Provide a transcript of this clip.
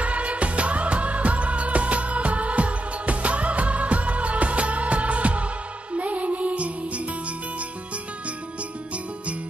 मैंने।